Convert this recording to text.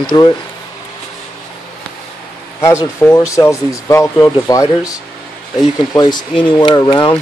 Through it. Hazard 4 sells these Velcro dividers that you can place anywhere around.